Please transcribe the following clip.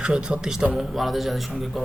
136তম বাংলাদেশ জাতিসংঘের।